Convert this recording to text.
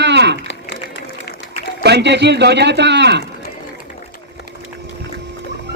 पंचशील ध्वजाचा.